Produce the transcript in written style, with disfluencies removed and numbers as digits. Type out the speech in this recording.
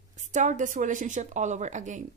Start this relationship all over again.